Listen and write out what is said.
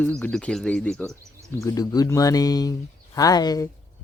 Guddu खेल रही, देखो. Guddu, good morning, hi.